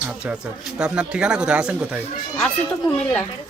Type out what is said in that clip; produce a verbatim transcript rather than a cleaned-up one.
আচ্ছা আচ্ছা, তো আপনার ঠিকানা কোথায়, আছেন কোথায়? আছি তো কুমিল্লা।